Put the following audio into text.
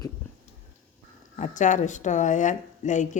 അച്ചാർ ഇഷ്ടമായാൽ ലൈക്ക്.